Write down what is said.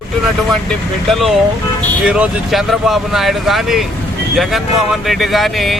పుట్టినటువంటి బిడ్డలు ఈరోజు చంద్రబాబు నాయుడు కానీ జగన్మోహన్ రెడ్డి కానీ.